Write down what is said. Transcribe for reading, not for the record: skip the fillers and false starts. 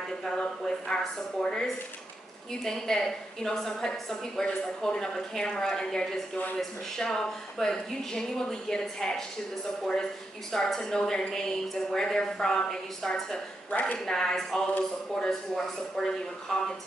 Develop with our supporters. You think that, you know, some people are just like holding up a camera and they're just doing this for show, but you genuinely get attached to the supporters. You start to know their names and where they're from, and you start to recognize all those supporters who are supporting you and commenting.